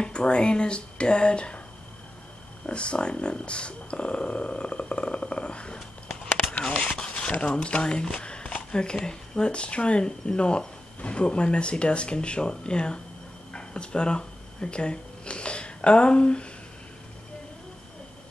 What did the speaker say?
Brain is dead. Assignments. Ow, that arm's dying. Okay, let's try and not put my messy desk in shot. Yeah, that's better. Okay.